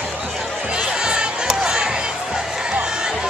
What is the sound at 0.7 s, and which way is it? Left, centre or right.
Music, centre.